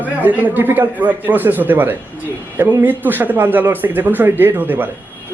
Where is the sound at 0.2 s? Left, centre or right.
Right.